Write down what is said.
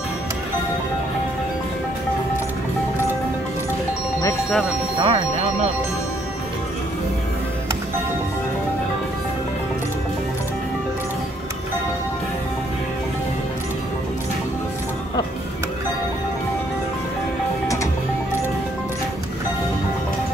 Next 7. Darn, now I'm up. Oh.